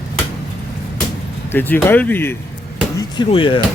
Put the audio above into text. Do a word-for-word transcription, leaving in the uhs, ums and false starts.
돼지갈비 이 킬로그램에.